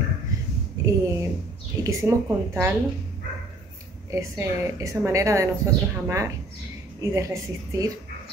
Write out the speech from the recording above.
Y quisimos contarlo, esa manera de nosotros amar y de resistir.